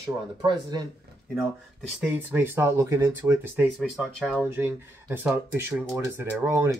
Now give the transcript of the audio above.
On the president. You know, the states may start looking into it. The states may start challenging and start issuing orders of their own.